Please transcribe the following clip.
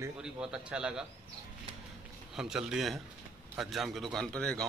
पूरी बहुत अच्छा लगा। हम चल दिए हैं हज्जाम की दुकान पर, ये गाँव।